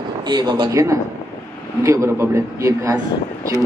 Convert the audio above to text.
ये बाबा घे ना, घे बरं बाबड्या एक घास.